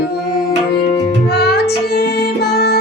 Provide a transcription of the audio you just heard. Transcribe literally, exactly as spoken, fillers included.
আছে।